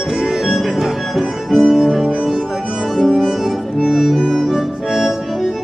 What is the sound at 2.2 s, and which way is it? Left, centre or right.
Music, centre.